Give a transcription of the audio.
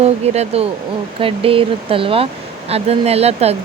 ಹೋಗಿರೋದು ಕಡ್ಡಿ ಇರುತ್ತಲ್ವ, ಅದನ್ನೆಲ್ಲ ತೆಗ್ದು.